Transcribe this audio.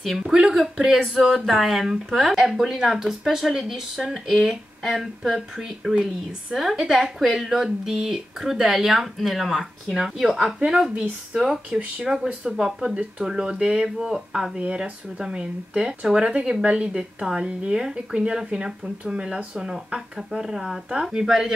Quello che ho preso da Emp è bollinato Special Edition e Emp Pre-Release ed è quello di Crudelia nella macchina. Io appena ho visto che usciva questo pop ho detto lo devo avere assolutamente, cioè guardate che belli dettagli, e quindi alla fine appunto me la sono accaparrata. Mi pare di